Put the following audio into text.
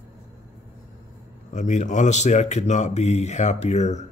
I mean, honestly, I could not be happier.